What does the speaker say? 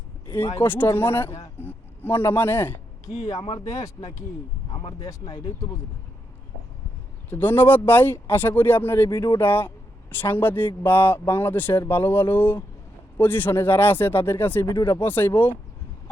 এই কষ্ট আর মনে মনটা মানে কি আমার দেশ নাকি আমার দেশ না, এটাই তো বুঝি না। তো ধন্যবাদ ভাই, আশা করি আপনার এই ভিডিওটা সাংবাদিক বা বাংলাদেশের ভালো ভালো পজিশনে যারা আছে তাদের কাছে এই ভিডিওটা পৌঁছাইব।